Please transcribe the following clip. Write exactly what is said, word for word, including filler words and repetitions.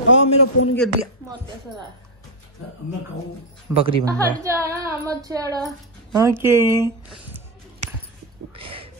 हाँ मेरा फोन गिर दिया। बकरी बन हट जा मत छेड़। ओके।